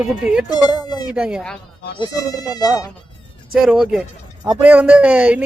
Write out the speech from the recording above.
குட்டி 8 ஒரே ஆள் வாங்கிட்டாங்க. ஒசூர்ல இருந்து வந்தா? சரி, ஓகே. அப்படியே வந்து.